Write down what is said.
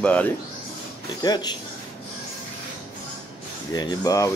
Body, you catch. Then you bar.